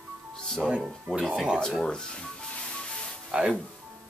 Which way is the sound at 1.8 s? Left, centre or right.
Centre.